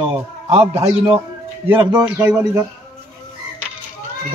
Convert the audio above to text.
आप 2.5 गिनो, ये रख दो इकाई वाली इधर।